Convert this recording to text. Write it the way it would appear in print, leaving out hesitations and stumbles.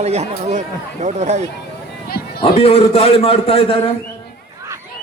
ಅಭಿ ಅವರು ದಾಳಿ ಮಾಡ್ತಾ ಇದ್ದಾರೆ.